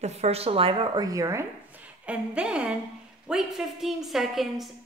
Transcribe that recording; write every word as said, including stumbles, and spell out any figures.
The first saliva or urine, and then wait fifteen seconds.